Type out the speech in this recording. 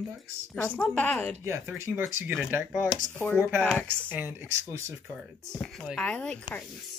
Bucks. That's not bad. Yeah, 13 bucks you get a deck box, 4 packs, and exclusive cards. Like, I like cards.